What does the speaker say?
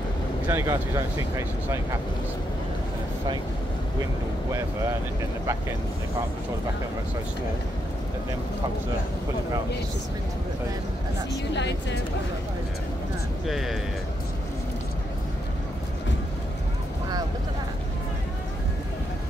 He's only going to his own thing in case something happens. And if something wind or whatever, and the back end, they can't control the back end where it's so small that them tugs are pulling round. It's just mental that then, and that's See you later. Yeah. Wow, look at that.